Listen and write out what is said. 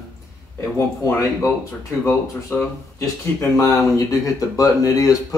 at 1.8 volts or 2 volts or so. Just keep in mind when you do hit the button, it is